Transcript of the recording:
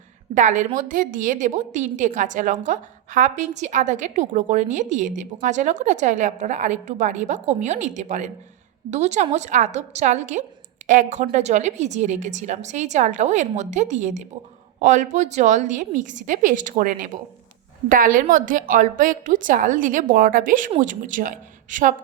ডালের মধ্যে দিয়ে দেব 3টে কাঁচা লঙ্কা, হাফ ইঞ্চি আদাকে টুকরো করে নিয়ে দিয়ে দেবো। কাঁচা লঙ্কাটা চাইলে আপনারা আরেকটু বাড়িয়ে বা কমিয়েও নিতে পারেন। 2 চামচ আতপ চালকে 1 ঘন্টা জলে ভিজিয়ে রেখেছিলাম, সেই চালটাও এর মধ্যে দিয়ে দেব। অল্প জল দিয়ে মিক্সিতে পেস্ট করে নেব। ডালের মধ্যে অল্প একটু চাল দিলে বড়াটা বেশ মুচমুচে হয়। সব।